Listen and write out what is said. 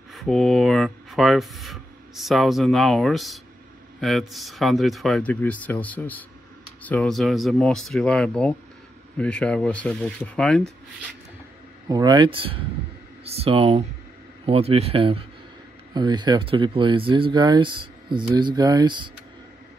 For 5,000 hours at 105 degrees Celsius. So the most reliable which I was able to find. All right, so what we have to replace these guys, these guys.